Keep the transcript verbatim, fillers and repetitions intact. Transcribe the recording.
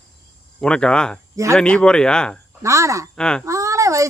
உனக்கா? ஏன் நீ போறியா? நானா? ஆ. நானே வயசு.